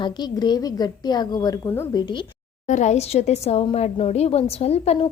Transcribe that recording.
ಹಾಕಿ gravy ಗಟ್ಟಿ ಆಗೋವರೆಗೂ ಬಿಡಿ. ರೈಸ್ ಜೊತೆ ಸರ್ವ್ ಮಾಡಿ ನೋಡಿ. ಒಂದು ಸ್ವಲ್ಪನೂ.